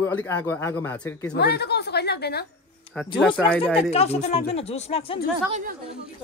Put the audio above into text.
अलिक आगोमा हाल्छ केसमा। मलाई त काउसो कहिले लाग्दैन। हात्ती लाग्छ अहिले। झुस लाग्छ नि त, काउसो त लाग्दैन, झुस लाग्छ नि त।